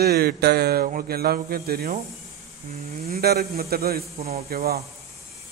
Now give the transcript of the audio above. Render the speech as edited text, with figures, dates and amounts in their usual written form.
உங்களுக்கு எல்லாருக்கும் தெரியும், இன்டைரக்ட் மெத்தட் தான் யூஸ் பண்ணுவோம், ஓகேவா?